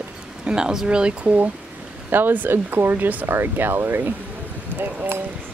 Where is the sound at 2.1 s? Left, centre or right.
Right.